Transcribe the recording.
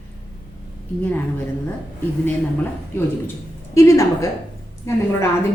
ഇങ്ങനെയാണ് വരുന്നത്. ഇതിനെ നമ്മൾ യോജിപ്പിച്ചു. ഇനി നമുക്ക്, ഞാൻ നിങ്ങളോട് ആദ്യം